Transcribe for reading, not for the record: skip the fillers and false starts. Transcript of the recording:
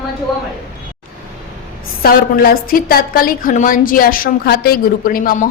જોવા મળ્યો. સાવરકુંડલા સ્થિત તાત્કાલિક હનુમાનજી આશ્રમ ખાતે ગુરુ પૂર્ણિમા.